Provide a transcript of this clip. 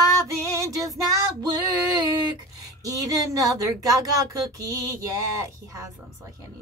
Does not work. Eat another Gaga cookie. Yeah, he has them, so I can't eat.